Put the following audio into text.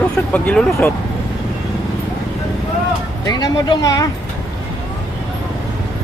Lusot, pag ilulusot. Tingnan mo dong ah.